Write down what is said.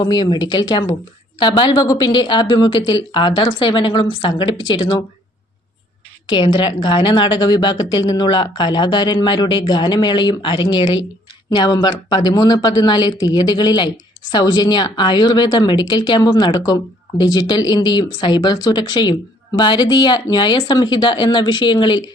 Homeo medical ക്യാമ്പും തപാൽ വകുപ്പിന്റെ ആഭിമുഖ്യത്തിൽ ആധാർ സേവനങ്ങളും സംഘടിപ്പിച്ചിരുന്നു. കേന്ദ്ര ഗാനനാടക വിഭാഗത്തിൽ നിന്നുള്ള കലാകാരന്മാരുടെ ഗാനമേളയും അരങ്ങേറി. നവംബർ 13, 14 തീയതികളിലായി സൗജന്യ ആയുർവേദ മെഡിക്കൽ ക്യാമ്പും നടക്കും. ഡിജിറ്റൽ ഇന്ത്യയും സൈബർ സുരക്ഷയും ഭാരതീയ ന്യായ സംഹിത എന്ന വിഷയങ്ങളിൽ.